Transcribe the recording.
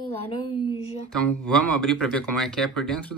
Laranja. Então vamos abrir pra ver como é que é por dentro.